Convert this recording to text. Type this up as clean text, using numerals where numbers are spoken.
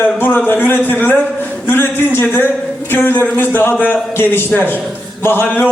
Burada üretirler. Üretince de köylerimiz daha da genişler. Mahalle.